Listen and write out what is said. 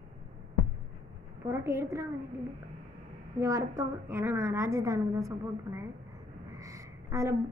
புரட்டி எடுத்துட்டாங்க நேற்று. கொஞ்சம் வருத்தம், ஏன்னா நான் ராஜஸ்தானுக்கு தான் சப்போர்ட் பண்ணேன். அதில்.